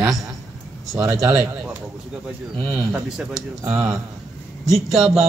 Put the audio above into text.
Ya, suara caleg. Wah, bagus juga Pak Jul. Tak bisa Pak Jul. Jika